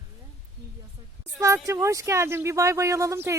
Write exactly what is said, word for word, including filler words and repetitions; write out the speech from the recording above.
Uslat'cığım hoş geldin. Bir bay bay alalım teyze.